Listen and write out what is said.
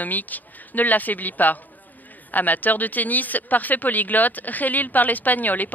Ne l'affaiblit pas. Amateur de tennis, parfait polyglotte, Khelil parle espagnol et